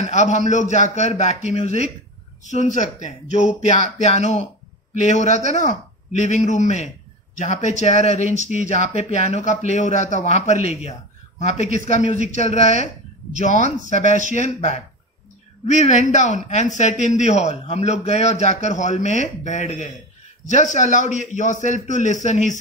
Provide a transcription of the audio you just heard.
अब हम लोग जाकर बैक की म्यूजिक सुन सकते हैं। जो पियानो प्ले हो रहा था ना लिविंग रूम में, जहां पे चेयर अरेंज थी, जहां पे पियानो का प्ले हो रहा था, वहां पर ले गया। वहां पे किसका म्यूजिक चल रहा है? John Sebastian Bach. We went down and sat in the hall. हम लोग गए और जाकर हॉल में बैठ गए। Just allow yourself to listen, he.